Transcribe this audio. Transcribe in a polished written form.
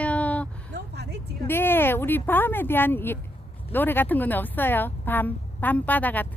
너무 반했지. 네, 우리 밤에 대한 노래 같은 건 없어요. 밤바다 같은.